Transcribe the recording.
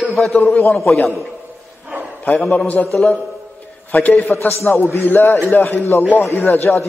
Shu paytda bir uyg'onib qolgandir. Payg'ambarimiz aytdilar: "Fa kayfa tasna'u bi la ilaha illalloh iza ja'at."